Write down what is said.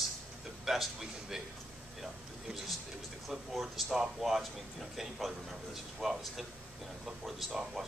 The best we can be. You know, it was the clipboard, the stopwatch. I mean, you know, Ken, you probably remember this as well. It was clipboard, the stopwatch.